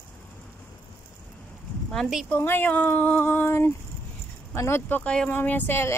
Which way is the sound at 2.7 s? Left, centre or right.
Left.